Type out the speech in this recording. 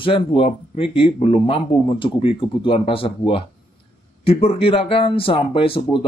Buah Miki belum mampu mencukupi kebutuhan pasar buah. Diperkirakan sampai 10